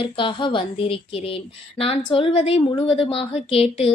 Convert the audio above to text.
வந்திருக்கிறேன். நான் சொல்வதை முழுவதுமாக கேட்டு.